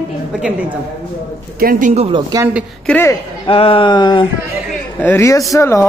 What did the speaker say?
Canteen जाउँ, क्यान्टिनको vlog, canteen के अरे रिहर्सल।